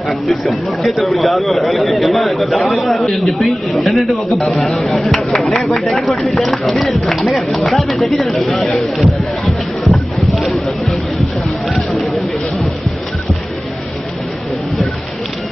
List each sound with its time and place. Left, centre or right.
0.3 s speech: centre
5.4 s speech: centre
9.8 s a sound: centre
11.7 s speech: centre